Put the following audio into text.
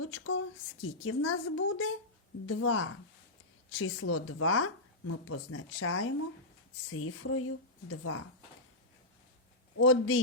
Скільки в нас буде? 2. Число 2 ми позначаємо цифрою 2. 1.